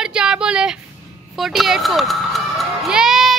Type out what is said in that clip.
4 बॉले 48 4। ये।